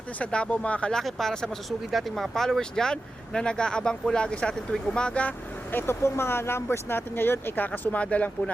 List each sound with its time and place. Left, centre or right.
0.2 s speech: centre
0.9 s speech: centre
5.7 s speech: left
7.9 s speech: left